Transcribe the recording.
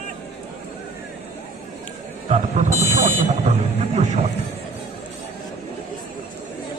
তার প্রথম শট এবং দলের দ্বিতীয় শট।